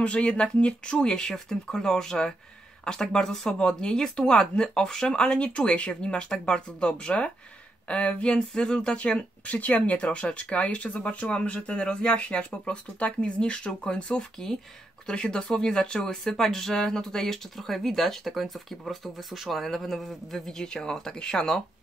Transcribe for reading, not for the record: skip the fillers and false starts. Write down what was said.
Że jednak nie czuję się w tym kolorze aż tak bardzo swobodnie. Jest ładny, owszem, ale nie czuję się w nim aż tak bardzo dobrze. Więc w rezultacie przyciemnię troszeczkę. A jeszcze zobaczyłam, że ten rozjaśniacz po prostu tak mi zniszczył końcówki, które się dosłownie zaczęły sypać, że no tutaj jeszcze trochę widać te końcówki po prostu wysuszone. Na pewno wy widzicie, o, takie siano.